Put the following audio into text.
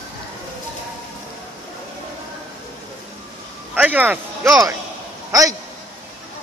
はい、行きます。よーい。はい。